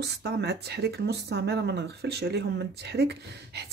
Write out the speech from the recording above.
مع التحريك المستمر، ما نغفلش عليهم من التحريك. حتى.